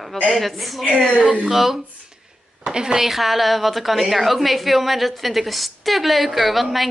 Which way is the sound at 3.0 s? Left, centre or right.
Centre.